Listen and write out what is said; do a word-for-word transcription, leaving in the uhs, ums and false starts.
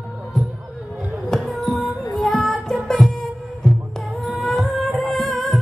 น้องอยากจะเป็น ดารา